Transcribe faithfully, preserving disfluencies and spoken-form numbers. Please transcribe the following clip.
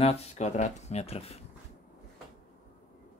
Квадратных метров.